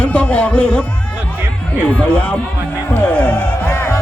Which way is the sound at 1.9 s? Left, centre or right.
Left.